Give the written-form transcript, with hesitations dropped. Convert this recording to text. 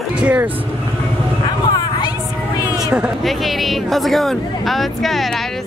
Cheers. I want ice cream. Hey, Katie. How's it going? Oh, it's good. I just